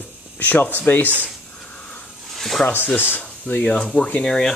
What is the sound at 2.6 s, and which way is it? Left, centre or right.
Speech, left.